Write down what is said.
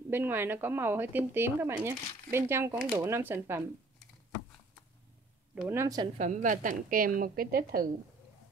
Bên ngoài nó có màu hơi tím tím các bạn nhé. Bên trong cũng đủ 5 sản phẩm. Đủ 5 sản phẩm và tặng kèm một cái test thử.